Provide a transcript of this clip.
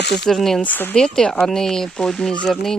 Зернин садити, а не по одній зернині.